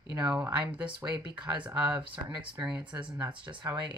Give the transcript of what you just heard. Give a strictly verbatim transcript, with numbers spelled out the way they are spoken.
You know, I'm this way because of certain experiences, and that's just how I